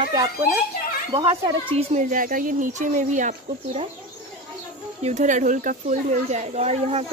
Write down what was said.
पे आपको ना बहुत सारा चीज़ मिल जाएगा। ये नीचे में भी आपको पूरा ये उधर अड़हुल का फूल मिल जाएगा। और यहाँ पे।